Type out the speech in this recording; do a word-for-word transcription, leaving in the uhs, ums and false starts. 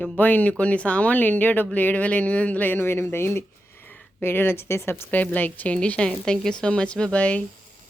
అబ్బా, ఇన్ని కొన్ని సామాన్లు ఇండియా డబ్బులు ఏడు వేల ఎనిమిది వందల ఎనభై ఎనిమిది అయింది. వీడియో నచ్చితే సబ్స్క్రైబ్, లైక్ చేయండి. Thank you so much, bye.